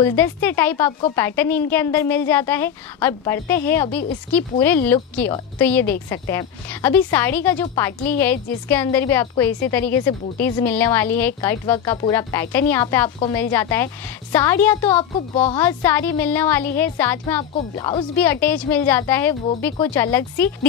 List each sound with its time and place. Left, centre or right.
0.0 s a woman's voice: centre
15.3 s speech: centre
15.6 s a woman's voice: centre